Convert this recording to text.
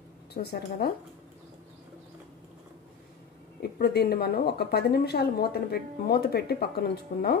చూసారు కదా, ఇప్పుడు దీన్ని మనం ఒక 10 నిమిషాలు మూత పెట్టి పక్కన ఉంచుకుందాం.